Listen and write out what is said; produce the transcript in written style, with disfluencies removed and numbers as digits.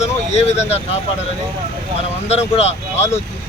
ఏ విధంగా కాపాడాలని మనం అందరం కూడా ఆలోచించి.